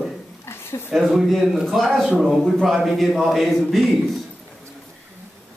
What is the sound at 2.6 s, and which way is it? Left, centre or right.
A man's voice, centre.